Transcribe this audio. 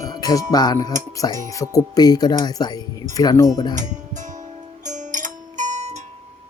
Crash bar นะครับ ใส่สกูปปี้ก็ได้ใส่ฟิลาโน่ก็ได้